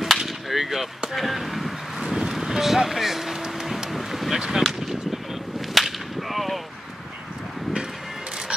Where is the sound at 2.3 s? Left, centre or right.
Centre.